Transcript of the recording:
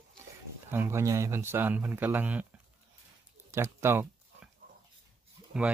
ທາງພໍ່ໃຫຍ່ເພິ່ນສານ ເພິ່ນກຳລັງຈັກຕອກໄວ້.